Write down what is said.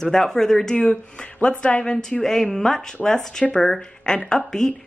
Without further ado, let's dive into a much less chipper and upbeat